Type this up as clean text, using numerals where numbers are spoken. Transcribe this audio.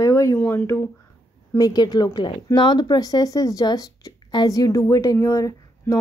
You want to make it look like. Now the process is just as you do it in your